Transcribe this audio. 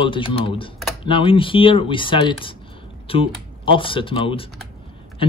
Voltage mode. Now in here we set it to offset mode, and